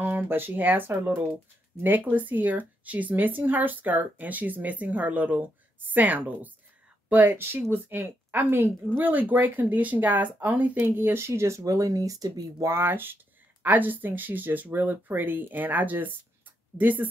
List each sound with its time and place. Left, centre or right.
0.0 s speech: right
11.0 s speech: right
11.6 s speech: right
12.6 s speech: right